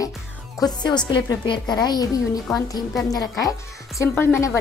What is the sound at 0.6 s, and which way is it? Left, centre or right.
A woman's voice, left.